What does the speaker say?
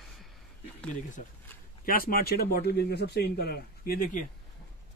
ये देखिए सर क्या स्मार्ट शेड है, बॉटल ग्रीन का सबसे इन कलर है। ये देखिए।